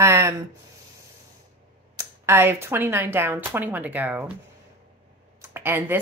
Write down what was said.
I have 29 down, 21 to go. And this